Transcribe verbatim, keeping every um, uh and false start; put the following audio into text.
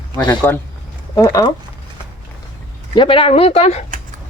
ไว้ไหนก่อน เออเอา เดี๋ยวไปล้างมือก่อน